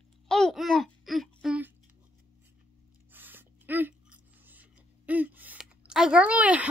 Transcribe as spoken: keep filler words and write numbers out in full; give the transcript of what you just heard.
Oh, mm, mm, mm, mm, mm. I got really.